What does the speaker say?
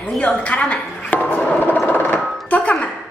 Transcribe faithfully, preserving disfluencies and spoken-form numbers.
Io ho il caramello. Tocca a me.